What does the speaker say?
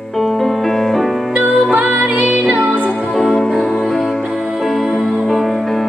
Nobody knows about my bed.